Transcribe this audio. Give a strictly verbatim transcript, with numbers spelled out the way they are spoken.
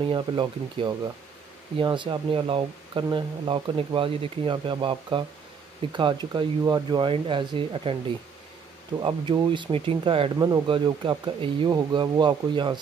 यहाँ पे लॉगिन किया होगा। यहाँ से आपने अलाउ करना है। अलाउ करने के बाद ये देखिए, यहाँ पे अब आपका लिखा आ चुका है, "You are joined as a attendee"। तो अब जो इस मीटिंग का एडमिन होगा, जो कि आपका ए ई ओ होगा, वो आपको यहाँ।